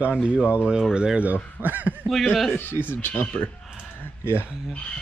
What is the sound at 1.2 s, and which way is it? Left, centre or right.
Speech, right.